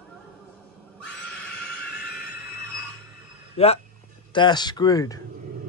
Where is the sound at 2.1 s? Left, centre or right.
Left.